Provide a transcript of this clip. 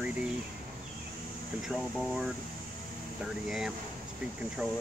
3D control board, 30 amp speed controller.